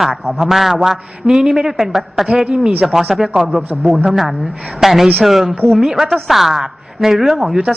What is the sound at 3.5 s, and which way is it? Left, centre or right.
A woman's voice, centre.